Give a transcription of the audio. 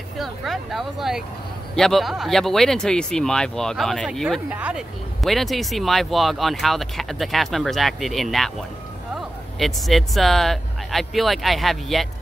Feeling threatened. I was like, oh, Yeah, but wait until you see my vlog on it. You they're mad at me. Wait until you see my vlog on how the cast members acted in that one. Oh. I feel like I have yet.